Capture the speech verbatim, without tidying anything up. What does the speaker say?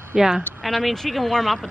Yeah. And I mean, she can warm up with